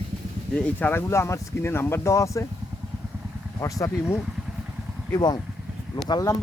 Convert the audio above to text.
যে এই চারাগুলো আমার স্ক্রিনে নাম্বার দেওয়া আছে, হোয়াটসঅ্যাপ, ইমো এবং লোকাল নাম্বার।